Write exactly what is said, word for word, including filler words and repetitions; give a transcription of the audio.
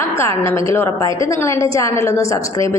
കാണണമെങ്കിൽ ഉറപ്പായിട്ട് നിങ്ങൾ എന്റെ ചാനലൊന്ന് സബ്സ്ക്രൈബ്.